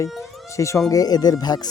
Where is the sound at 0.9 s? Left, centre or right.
Left.